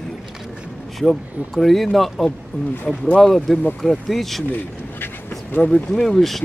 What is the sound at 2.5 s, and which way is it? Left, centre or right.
Speech, left.